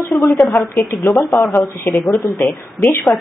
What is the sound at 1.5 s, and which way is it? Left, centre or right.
Speech, left.